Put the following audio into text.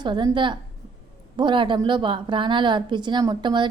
స్వతంత్ర పోరాటంలో ప్రాణాలు అర్పించిన మొట్టమొదటి.